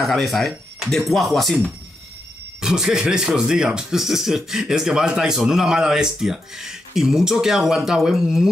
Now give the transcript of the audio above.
Cabeza, ¿eh? De cuajo así. Pues, ¿qué queréis que os diga? Es que Mike Tyson, una mala bestia. Y mucho que ha aguantado, ¿eh?